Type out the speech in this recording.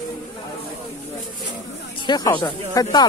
切好的，太大了。